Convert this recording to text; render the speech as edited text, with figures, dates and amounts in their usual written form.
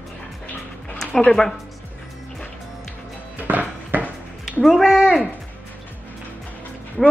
Ok, bye. Ruben.